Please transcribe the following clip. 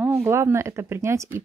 Но главное — это принять и